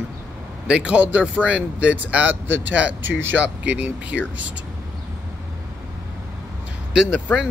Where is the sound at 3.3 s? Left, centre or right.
Centre.